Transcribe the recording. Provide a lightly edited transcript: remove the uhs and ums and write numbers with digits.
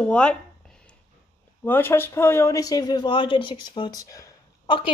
What? Well, Trust only saved with 106 votes. Okay.